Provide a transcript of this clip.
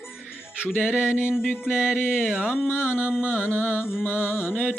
Şu derenin bükleri aman aman aman.